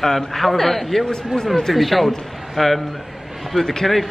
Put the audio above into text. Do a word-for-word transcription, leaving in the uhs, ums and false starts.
Um, however, yeah, it was, wasn't particularly cold. Um, but the